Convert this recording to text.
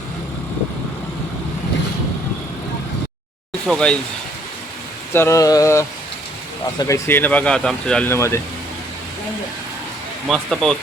So guys, तर असं काही सीन बघा आता आमच्या जालन्यामध्ये मस्त पाऊस.